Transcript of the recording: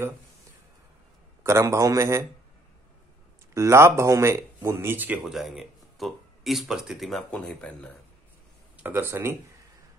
कर्म भाव में है, लाभ भाव में वो नीच के हो जाएंगे, तो इस परिस्थिति में आपको नहीं पहनना है। अगर शनि